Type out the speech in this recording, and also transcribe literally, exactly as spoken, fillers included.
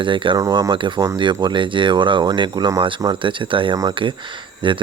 যাই, কারণ ও আমাকে ফোন দিয়ে বলে যে ওরা অনেকগুলো মাছ মারতেছে, তাই আমাকে যেতে।